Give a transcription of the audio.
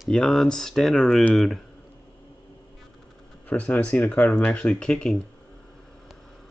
Jan Stenerud. First time I've seen a card of him actually kicking.